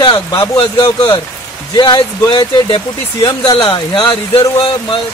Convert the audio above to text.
बाबू आजगावकर जे आयज गोंयाचे deputy CM जाला, ह्या रिजर्व.